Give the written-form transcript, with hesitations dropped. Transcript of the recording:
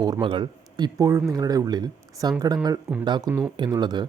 ഓർമ്മകൾ ഇപ്പോഴും നിങ്ങളുടെ ഉള്ളിൽ സങ്കടങ്ങൾ ഉണ്ടാക്കുന്നു എന്നുള്ളത്.